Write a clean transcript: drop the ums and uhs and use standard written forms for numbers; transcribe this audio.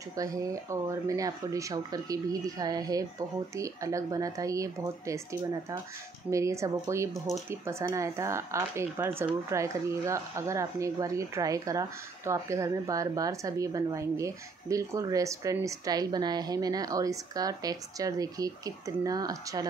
चुका है और मैंने आपको डिश आउट करके भी दिखाया है। बहुत ही अलग बना था ये, बहुत टेस्टी बना था। मेरे सबों को ये बहुत ही पसंद आया था। आप एक बार ज़रूर ट्राई करिएगा। अगर आपने एक बार ये ट्राई करा तो आपके घर में बार बार सब ये बनवाएंगे। बिल्कुल रेस्टोरेंट स्टाइल बनाया है मैंने और इसका टेक्सचर देखिए कितना अच्छा लगा।